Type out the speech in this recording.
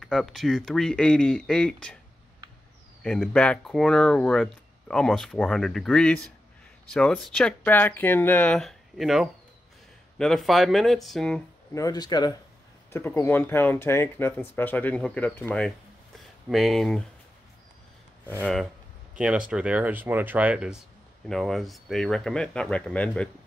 Up to 388. In the back corner, we're at almost 400 degrees. So let's check back in, you know, another 5 minutes, and, you know, I just got a typical 1 pound tank, nothing special. I didn't hook it up to my main canister there. I just want to try it as, you know, as they recommend, not recommend, but